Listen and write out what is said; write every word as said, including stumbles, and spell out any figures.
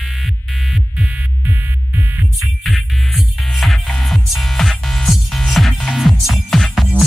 (no speech)